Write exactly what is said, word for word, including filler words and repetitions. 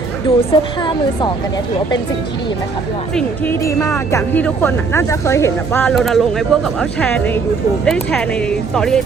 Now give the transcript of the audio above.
ดูเสื้อผ้ามือสองกันเนี่ยถือว่าเป็นสิ่งที่ดีไหมคะพี่หวาน สิ่งที่ดีมากอย่างที่ทุกคนน่ะน่าจะเคยเห็นแบบว่ารณรงค์ไอ้พวกแบบว่าแชร์ใน YouTube ได้แชร์ใน story.